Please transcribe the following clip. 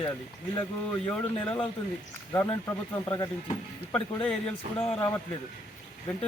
వీళ్ళకు 7 నెలలు అవుతుంది గవర్నమెంట్ ప్రభుత్వం ప్రకటించి, ఇప్పటికి కూడా ఏరియల్స్ కూడా రావట్లేదు. వెంటనే.